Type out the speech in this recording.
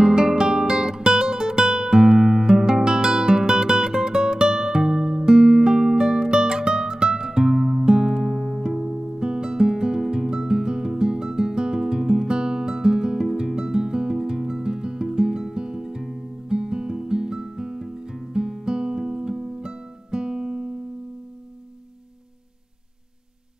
(no speech)